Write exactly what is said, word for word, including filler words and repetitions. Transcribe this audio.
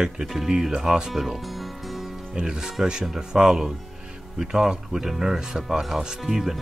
To leave the hospital. In the discussion that followed, we talked with the nurse about how Stephen